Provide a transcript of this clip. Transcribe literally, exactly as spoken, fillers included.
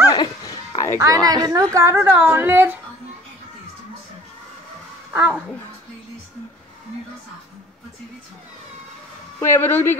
Ej, jeg Ej, nej, nu gør du det ordentligt. Au. Maria, vil du ikke lige